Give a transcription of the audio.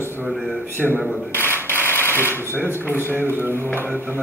Участвовали все народы бывшего Советского Союза, но это